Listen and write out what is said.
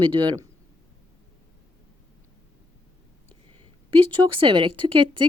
Ediyorum. Biz çok severek tükettik.